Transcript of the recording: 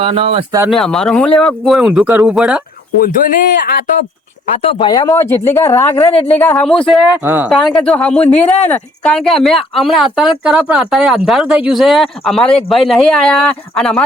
આનો વિસ્તાર ને અમારે શું લેવા કોઈ ઊંધું કરવું પડે? ઊંધું નહીં, આ તો ભયામાં જેટલી કાર રાગ રહે ને એટલી કાર હમું છે. કારણ કે જો હમું નહીં રહે ને, કારણ કે અમે હમણાં અત્યારે જ કરવા, પણ અત્યારે અંધારું થઈ ગયું છે. અમારે એક ભાઈ નહીં આયા અને અમારે.